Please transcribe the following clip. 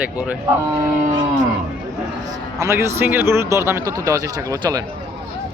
দেখবো রে। আমরা কিছু সিঙ্গেল গরুর দরদামের তথ্য দেওয়ার চেষ্টা করবো, চলেন।